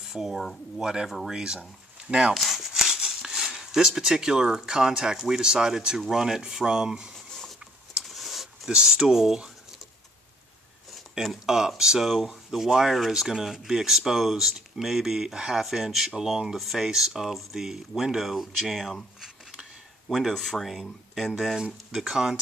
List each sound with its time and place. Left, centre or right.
0.0 s speech: centre; by 2.3 s right
2.3 s speech: centre
8.0 s a sound: centre
8.7 s speech: centre
11.4 s speech: centre
20.1 s speech: centre
21.5 s speech: centre